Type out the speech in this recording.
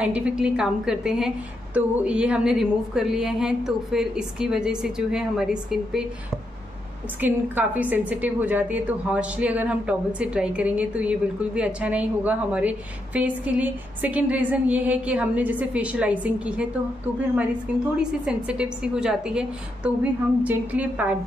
Scientifically काम करते हैं। तो ये हमने रिमूव कर लिए हैं, तो फिर इसकी वजह से जो है हमारी स्किन काफ़ी सेंसिटिव हो जाती है। तो हार्शली अगर हम टॉवल से ड्राई करेंगे तो ये बिल्कुल भी अच्छा नहीं होगा हमारे फेस के लिए। सेकंड रीज़न ये है कि हमने जैसे फेशियल आइसिंग की है तो भी हमारी स्किन थोड़ी सी सेंसिटिव सी हो जाती है, तो भी हम जेंटली पैड।